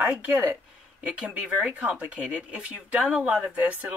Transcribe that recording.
I get it. It can be very complicated. If you've done a lot of this,